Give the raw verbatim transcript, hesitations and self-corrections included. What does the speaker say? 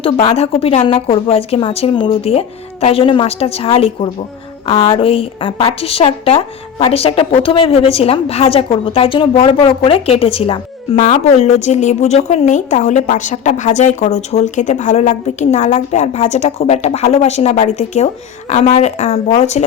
তো বাঁধাকপি রান্না করব আজকে মাছের মুড়ো দিয়ে, তাই জন্য মাছটা ঝালই করব। আর ওই পাটের শাকটা পাটের শাকটা প্রথমে ভেবেছিলাম ভাজা করব, তাই জন্য বড় বড় করে কেটেছিলাম। মা বলল যে লেবু যখন নেই তাহলে পাট শাকটা ভাজাই করো, ঝোল খেতে ভালো লাগবে কি না লাগবে। আর ভাজাটা খুব একটা ভালোবাসি না বাড়িতে কেউ, আমার বড় ছেলে।